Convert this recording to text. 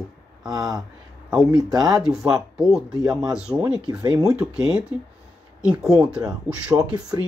A umidade, o vapor de Amazônia, que vem muito quente, encontra o choque frio.